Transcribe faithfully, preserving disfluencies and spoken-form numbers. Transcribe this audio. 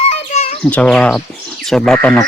જો આ છે બાપાનો.